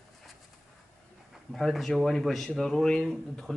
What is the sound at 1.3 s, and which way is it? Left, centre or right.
Speech, centre.